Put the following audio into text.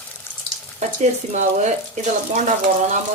பச்சரிசி மாவு இதில் போண்டா போடுறோம். நாம்.